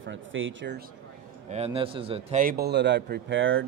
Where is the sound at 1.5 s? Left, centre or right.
Centre.